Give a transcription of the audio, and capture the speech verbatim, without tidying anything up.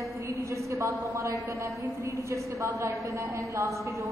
Three digits के बाद comma right करना है, फिर थ्री डिजिट्स के बाद राइट करना है, एंड लास्ट के जो।